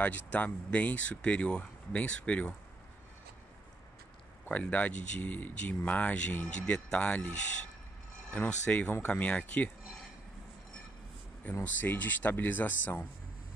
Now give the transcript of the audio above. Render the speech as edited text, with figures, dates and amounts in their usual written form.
Está bem superior, bem superior. Qualidade de imagem, de detalhes. Eu não sei, vamos caminhar aqui? Eu não sei de estabilização.